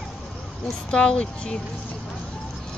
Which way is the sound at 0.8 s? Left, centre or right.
Left.